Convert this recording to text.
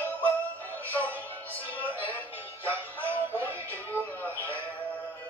Bến sông xưa em chẳng áo buổi trưa hè.